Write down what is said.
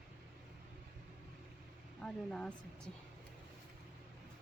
알을 낳았을지.